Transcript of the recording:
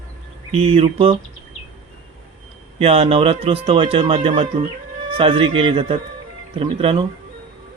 ही रूपं या नवरात्रोत्सवाच्या माध्यमातून साजरी केली जातात. तर मित्रांनो.